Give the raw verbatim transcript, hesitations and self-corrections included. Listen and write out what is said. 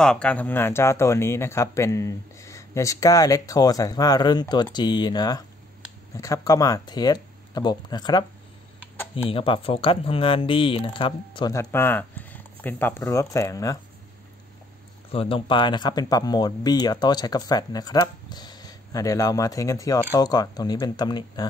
อบการทำงานเจ้าตัวนี้นะครับ เป็น Yashica Electro สามสิบห้า รุ่นตัว G นะ นะครับ ก็มา test ระบบนะครับ นี่ก็ปรับโฟกัสทำงานดีนะครับ ส่วนถัดมาเป็นปรับรูรับแสงนะ ส่วนตรงปลายนะครับ เป็นปรับโหมด B Auto ใช้กับแฟลชนะครับ เดี๋ยวเรามา test กันที่ auto ก่อน ตรงนี้เป็นตำหนินะ